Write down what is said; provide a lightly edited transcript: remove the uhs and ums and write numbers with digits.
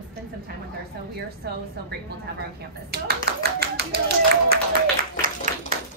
Spend some time with her. So we are so, so grateful to have her on campus.